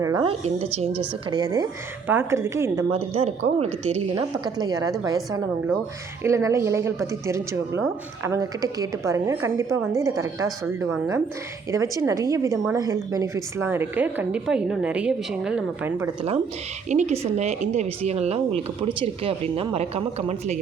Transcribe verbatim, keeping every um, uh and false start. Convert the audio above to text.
எந்த சேஞ்சஸும் கிடையாது. பார்க்குறதுக்கு இந்த மாதிரி தான் இருக்கும். உங்களுக்கு தெரியலனா பக்கத்தில் யாராவது வயசானவங்களோ இல்லை நல்ல இலைகள் பற்றி தெரிஞ்சவங்களோ அவங்கக்கிட்ட கேட்டு பாருங்கள். கண்டிப்பாக வந்து இதை கரெக்டாக சொல்லிடுவாங்க. இதை வச்சு நிறைய விதமான ஹெல்த் பெனிஃபிட்ஸ்லாம் இருக்குது. கண்டிப்பாக இன்னும் நிறைய விஷயங்கள் நம்ம பயன்படுத்தலாம். இன்றைக்கி சொன்ன இந்த விஷயங்கள்லாம் உங்களுக்கு பிடிச்சிருக்கு அப்படின்னா மறக்காமல் கமெண்ட்ஸில்.